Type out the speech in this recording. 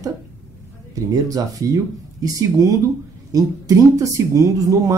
Primeiro desafio. E segundo, em 30 segundos no